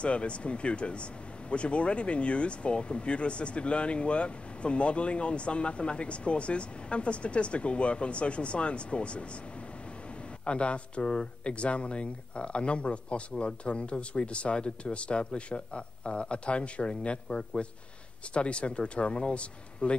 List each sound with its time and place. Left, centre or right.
0.0 s speech: left
10.4 s speech: left